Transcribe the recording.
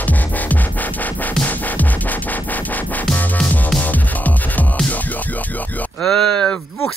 W dwóch